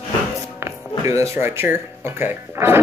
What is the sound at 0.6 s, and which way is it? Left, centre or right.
Music, right.